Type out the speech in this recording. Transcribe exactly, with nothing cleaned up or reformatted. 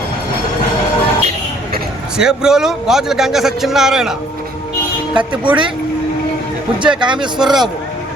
Chebrolu Gajula Ganga Satyanarayana, Kathipudi Pujje Kameswara Rao.